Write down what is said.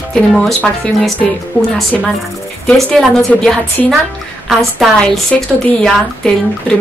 Tenemos vacaciones de una semana. Desde la Nochevieja china hasta el sexto día del